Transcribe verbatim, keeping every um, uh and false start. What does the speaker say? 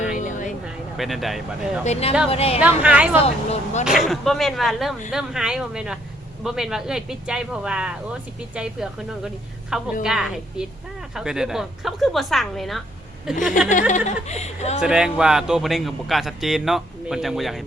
ายแล้วเริ่มหายแล้ว เป็นจั่งใดบัดนี้เนาะ เป็นนำบ่ได้ เริ่มหายบ่ ส่งหล่นบ่เนาะ บ่แม่นว่าเริ่มเริ่มหายบ่แม่นว่าบ่แม่นว่าเอื้อยปิดใจเพราะว่าโอ้สิปิดใจเผื่อคนโน้นคนนี้เขาบ่กล้าให้ปิดป้าเขาคือบ่เขาคือบ่สั่งเลยเนาะ แสดงว่าตัวเพิ่นเองก็บ่กล้าชัดเจนเนาะเพิ่นจังบ่อยากให้